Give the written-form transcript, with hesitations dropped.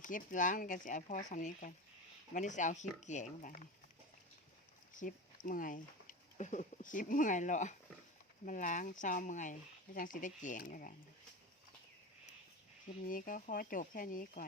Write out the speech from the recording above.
คลิปล้างก็สิเอาพอส่ำนี้ก่อน วันนี้สิเอาคลิปแกงบัดนี้ คลิปเมื่อย คลิปเมื่อยเลาะ มาล้างเซาเมื่อย แล้วจั่งสิได้แกงได้บัดนี้ คลิปนี้ก็ขอจบแค่นี้ก่อน